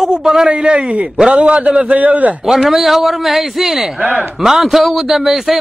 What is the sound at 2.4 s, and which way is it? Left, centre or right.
A man's voice, centre.